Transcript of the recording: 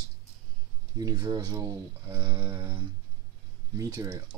Universal meter.